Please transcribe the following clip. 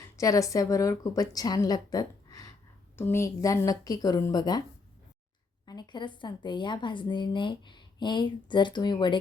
च्या रस्स्याबरोबर खूपच छान लागतात. तुम्ही एकदा नक्की करून बघा. आणि खरंच सांगते, या भाजणीने हे जर तुम्ही वडे.